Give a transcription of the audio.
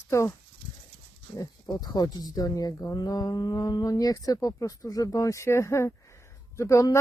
To podchodzić do niego. No nie chcę po prostu, żeby on.